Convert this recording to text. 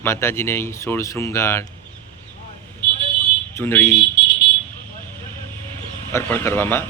માતાજીને અહીં સોળ શૃંગાર, ચુંદડી અર્પણ કરવામાં.